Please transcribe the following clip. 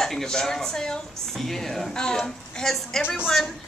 About? Short sales? Yeah. Has everyone?